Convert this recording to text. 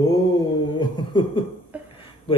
Oh.